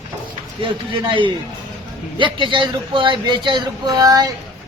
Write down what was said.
ते तुझे नाही. 41 रुपये, 42 रुपये.